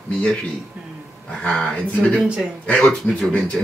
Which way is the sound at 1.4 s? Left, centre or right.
Centre.